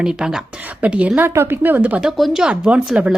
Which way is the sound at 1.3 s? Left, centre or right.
Right.